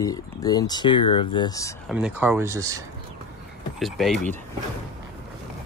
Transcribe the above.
The interior of this, I mean, the car was just babied.